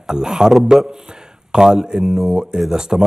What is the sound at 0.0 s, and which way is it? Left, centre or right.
Speech, centre.